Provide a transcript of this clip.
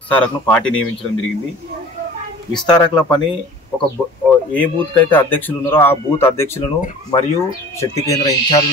విస్తారకును party నియమించడం జరిగింది. విస్తారకుల పని ఏ బూత్కి అయితే అధ్యక్షులు ఉన్నారో ఆ బూత్ అధ్యక్షులను మరియు శక్తి కేంద్ర ఇన్ఛార్జ్.